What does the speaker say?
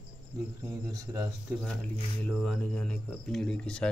देख रहे हैं इधर से रास्ते बना लिए हैं लोग आने जाने का पिंजड़े की साइड।